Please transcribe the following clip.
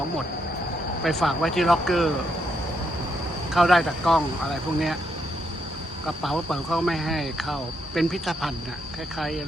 หมด ไปฝากไว้ที่ล็อกเกอร์ เข้าได้แต่กล้องอะไรพวกเนี้ย กระเป๋าเปิดเขาไม่ให้เข้าเป็นพิพิธภัณฑ์นะคล้ายๆ